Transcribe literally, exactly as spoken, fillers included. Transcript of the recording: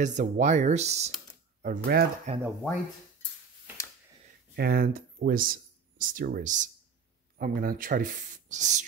Here's the wires, a red and a white, and with Steelrace, I'm gonna try to